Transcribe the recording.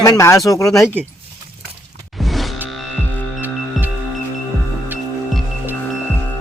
મને મારો છોકરો નહીં કે.